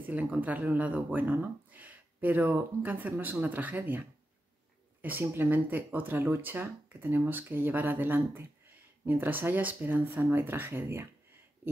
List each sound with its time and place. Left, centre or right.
0.0 s speech: right
5.2 s speech: right